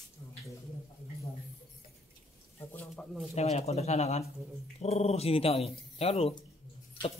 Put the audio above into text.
Nah, berarti nampak lambang. Aku nampak memang. Tengok ya, kau dari sana kan. Sini tengok nih. Tengok dulu. Tep.